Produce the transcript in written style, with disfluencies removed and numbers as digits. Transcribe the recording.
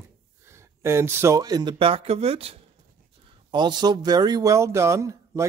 And so in the back of it, also very well done.